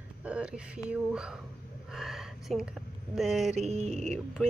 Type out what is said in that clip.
Review singkat dari.